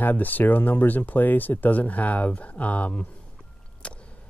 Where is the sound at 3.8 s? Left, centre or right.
Centre.